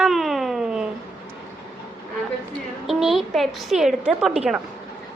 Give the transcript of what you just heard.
ഇനി പെപ്സി എടുത്ത് പൊട്ടിക്കണം.